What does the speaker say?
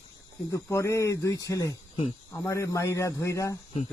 কিন্তু পরে এই দুই ছেলে আমারে মাইরা ধইরা।